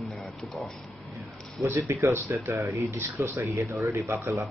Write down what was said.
took off. Yeah. Was it because that he disclosed that he had already buckled up?